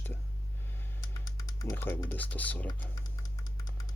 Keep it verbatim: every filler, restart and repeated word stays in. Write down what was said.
Нехай буде сто сорок.